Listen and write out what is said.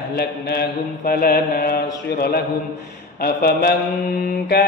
Ahlaknahum fala nasira lahum. Afaman.